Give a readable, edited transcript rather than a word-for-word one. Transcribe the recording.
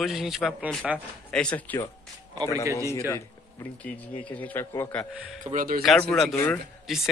Hoje a gente vai aprontar, é isso aqui, ó. Ó o brinquedinho aqui, ó. Brinquedinho aí que a gente vai colocar. Carburador de